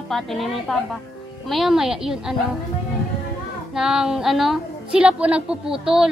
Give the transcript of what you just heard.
Pati na may papa. Maya-maya yun ano, nang ano, sila po nagpuputol.